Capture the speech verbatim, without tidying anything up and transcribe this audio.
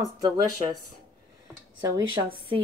Delicious. So we shall see.